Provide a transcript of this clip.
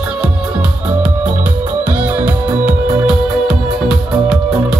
(no speech)